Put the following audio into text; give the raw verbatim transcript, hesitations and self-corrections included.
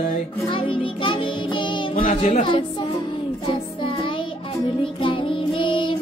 अलिअलि कालीले म नाचेँ ल। चसाई चसाई अलिअलि कालीले।